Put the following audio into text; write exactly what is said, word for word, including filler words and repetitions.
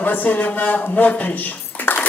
Васильевна Мотрич.